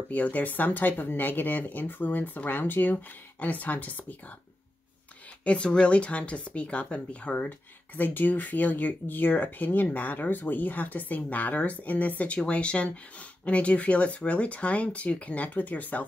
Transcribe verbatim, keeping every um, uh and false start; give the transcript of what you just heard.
There's some type of negative influence around you, and it's time to speak up. It's really time to speak up and be heard, because I do feel your, your opinion matters. What you have to say matters in this situation. And I do feel it's really time to connect with yourself.